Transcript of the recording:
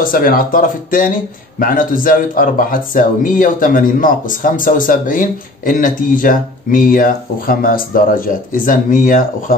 75 على الطرف الثاني، معناته زاوية 4 هتساوي 180 ناقص 75، النتيجة 105 درجات. إذا 105.